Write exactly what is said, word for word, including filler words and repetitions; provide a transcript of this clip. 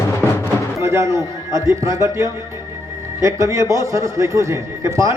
મજાનું આ દીપ પ્રાગટ્ય. એક કવિએ બહુ સરસ લખ્યું છે કે પાણી.